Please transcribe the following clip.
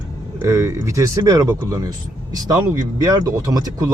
Vitesli bir araba kullanıyorsun. İstanbul gibi bir yerde otomatik kullan.